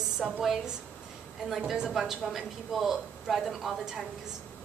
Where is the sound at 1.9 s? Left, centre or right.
Centre.